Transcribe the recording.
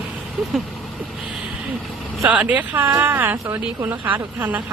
สวัสดีค่ะ สวัสดีคุณลูกค้าทุกท่านนะคะ